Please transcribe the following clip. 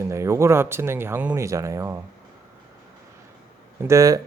요거를 합치는 게 학문이잖아요. 근데